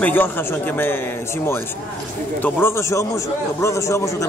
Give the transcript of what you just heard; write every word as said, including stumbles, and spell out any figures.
Με Γιόχανσον και με Σιμόες. Τον πρόδωσε όμως, τον πρόδωσε όμως ο